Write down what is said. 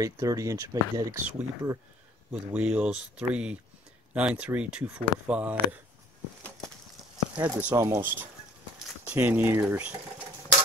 30-inch magnetic sweeper with wheels, 393245. Had this almost 10 years.